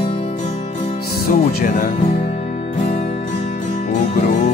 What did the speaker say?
Suđena u.